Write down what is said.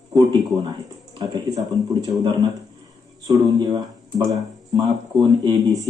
कोटिकोन आहेत. आता हेच आपण पुढच्या उदाहरणात सोडवून घेऊया. बघा, माप कोन ABC.